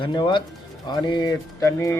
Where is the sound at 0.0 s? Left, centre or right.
Centre.